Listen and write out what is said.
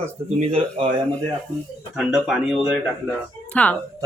असतं, तुम्ही जर यामध्ये आपण थंड पाणी वगैरे टाकलं.